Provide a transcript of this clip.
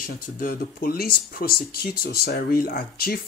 Today, the police prosecutor Cyril Ajifu.